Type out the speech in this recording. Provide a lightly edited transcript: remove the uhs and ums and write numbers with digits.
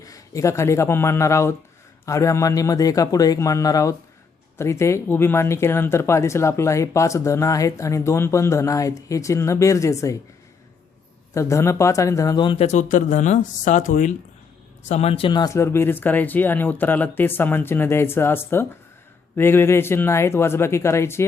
एका खाली एक आपण मांडणार आहोत. आडव्या मांडणीमध्ये एका पुढे एक मांडणार आहोत. तर इथे उभी मांडणी केल्यानंतर पहा दिसेल आपल्याला हे 5 धन आहेत आणि 2 पण धन आहेत. हे चिन्ह बेरजेचं आहे. तर धन 5 आणि धन 2, त्याचं उत्तर धन 7 होईल. समान चिन्ह असल्यावर बेरीज करायची आणि उत्तराला तेच समान चिन्ह द्यायचं असतं. वेगवेगळे चिन्ह आहेत, वजाबाकी करायची.